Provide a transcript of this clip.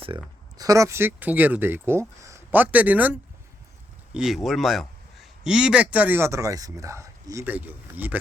있어요. 서랍식 두 개로 돼 있고, 배터리는 이 얼마요? 200짜리가 들어가 있습니다. 200이요. 200.